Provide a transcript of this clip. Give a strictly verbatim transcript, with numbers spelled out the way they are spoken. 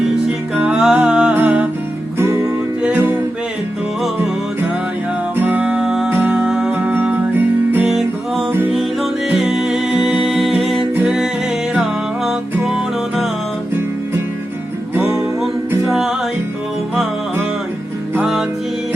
শিখা খুঁজেও পেত না আমায়। মেঘ মিলনে রাগ করো না, মন চাই তোমায় আজি।